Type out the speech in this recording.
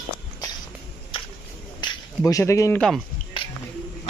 বসে থেকে ইনকাম।